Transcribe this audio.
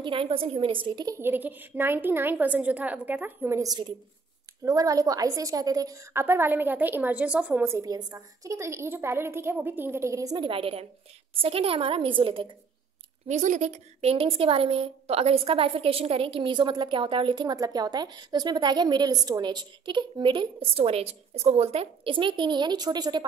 99% human history, ठीक है। ये देखिए 99% जो था वो क्या था, ह्यूमन हिस्ट्री थी। लोअर वाले को आइस एज कहते थे, अपर वाले में कहते हैं इमरजेंस ऑफ होमोसेपियंस का, ठीक है। तो ये जो पैलियोलिथिक है वो भी तीन कैटेगरीज में डिवाइडेड है। सेकंड है हमारा Mesolithic. Mesolithic paintings के बारे में है, तो अगर इसका बाइफर्केशन करें कि मीजो मतलब क्या होता है और लिथिक मतलब क्या होता है, तो इसमें बताया गया middle stone age, ठीक है, middle stone age इसको बोलते हैं। इसमें टीनी यानी छोटे छोटे